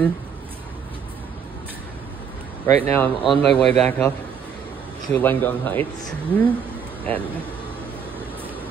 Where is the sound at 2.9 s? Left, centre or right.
Centre.